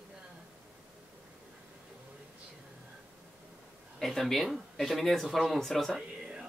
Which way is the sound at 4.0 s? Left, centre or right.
Centre.